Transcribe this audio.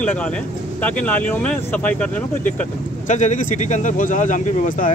लगा लें ताकि नालियों में सफाई करने में कोई दिक्कत न हो। सर, जैसे कि सिटी के अंदर बहुत ज़्यादा जाम की व्यवस्था है।